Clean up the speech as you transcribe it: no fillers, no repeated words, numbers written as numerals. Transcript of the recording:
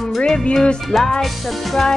Reviews, like, subscribe.